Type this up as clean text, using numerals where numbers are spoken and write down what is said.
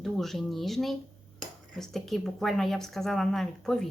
Дуже ніжний. Ось такий, буквально, я б сказала, навіть повітряний.